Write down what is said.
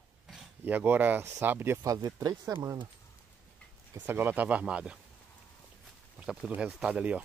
E agora sábado ia fazer 3 semanas que essa gaiola tava armada. Vou mostrar pra vocês o resultado ali, ó.